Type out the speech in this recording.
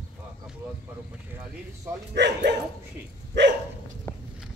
Ó, a Cabulosa parou pra cheirar ali, ele só limitei, não puxei.